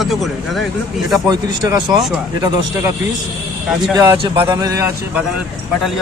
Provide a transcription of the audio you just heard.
কত করে দাদা এগুলো? এটা 35 টাকা শ, এটা 10 টাকা পিস। এদিকে আছে বাদামের, আছে বাদামের পাটালি।